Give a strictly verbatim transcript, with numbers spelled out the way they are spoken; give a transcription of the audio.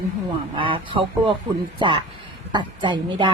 ห่วงอ่ะเขากลัวคุณจะตัดใจไม่ได้